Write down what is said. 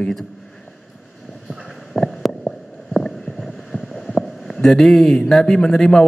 Begitu. Jadi Nabi menerima.